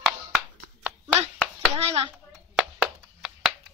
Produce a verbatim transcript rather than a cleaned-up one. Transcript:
มาถือให้มา